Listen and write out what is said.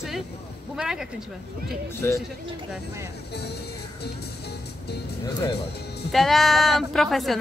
Trzy. Bumeranga kręcimy. Trzy. Tadam! Profesjonalnie.